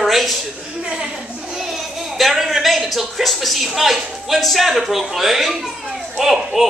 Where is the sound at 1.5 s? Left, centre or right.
Centre.